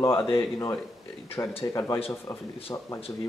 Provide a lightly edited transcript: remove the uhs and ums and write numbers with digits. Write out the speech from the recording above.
Are they, you know, trying to take advice off the likes of you?